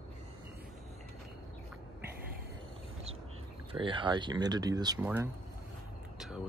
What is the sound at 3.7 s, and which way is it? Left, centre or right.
Speech, centre.